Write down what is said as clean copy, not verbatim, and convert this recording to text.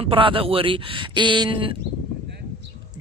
Praat daaroor nie. En.